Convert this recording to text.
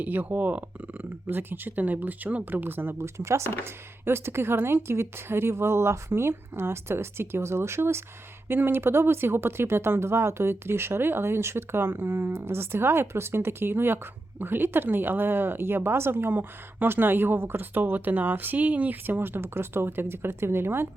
Його закінчити найближчим, ну, приблизно найближчим часом. І ось такий гарненький від Rival Love Me, стільки його залишилось. Він мені подобається, його потрібно там два, а то і три шари, але він швидко застигає, плюс він такий, ну, як глітерний, але є база в ньому. Можна його використовувати на всі нігті, можна використовувати як декоративний елемент.